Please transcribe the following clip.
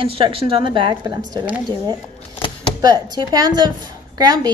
Instructions on the back, but I'm still going to do it. But 2 pounds of ground beef.